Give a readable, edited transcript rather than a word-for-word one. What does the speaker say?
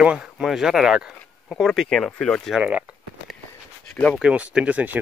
Uma jararaca. Uma cobra pequena, um filhote de jararaca. Acho que dava o quê? Uns 30 centímetros.